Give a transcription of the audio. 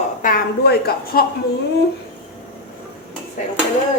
ตามด้วยกระเพาะหมู ใส่ลงไปเลย